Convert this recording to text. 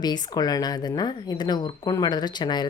ಬೇಯಿಸ್ಕೊಳ್ಳೋಣ ಅದನ್ನು. ಇದನ್ನು ಹುರ್ಕೊಂಡು ಮಾಡಿದ್ರೆ ಚೆನ್ನಾಗಿರುತ್ತೆ.